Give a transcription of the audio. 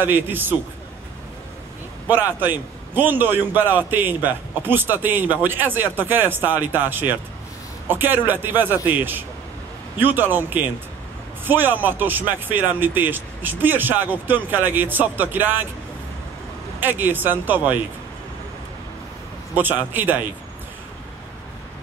Levét isszuk. Barátaim, gondoljunk bele a ténybe, a puszta ténybe, hogy ezért a keresztállításért a kerületi vezetés jutalomként folyamatos megfélemlítést és bírságok tömkelegét szabta ki ránk egészen tavalyig. Bocsánat, ideig.